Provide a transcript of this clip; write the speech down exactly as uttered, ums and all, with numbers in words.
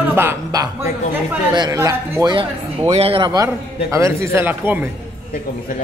Va, va. Bueno, la, voy a, voy a grabar a ver si se la come. Te comiste la